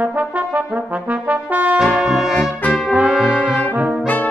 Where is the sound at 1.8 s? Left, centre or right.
Centre.